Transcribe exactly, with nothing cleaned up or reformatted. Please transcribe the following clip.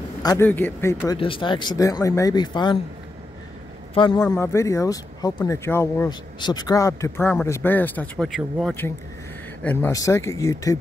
I do get people that just accidentally maybe find, find one of my videos, hoping that y'all will subscribe to Primer Does Best. That's what you're watching. And my second YouTube